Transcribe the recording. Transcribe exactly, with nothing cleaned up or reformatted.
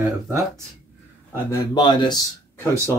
Of that, and then minus cosine.